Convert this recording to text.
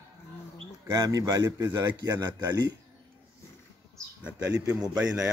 Ka ya mibale mpe ezalaki ya Nathalie. Nathalie mpe mobali na ye.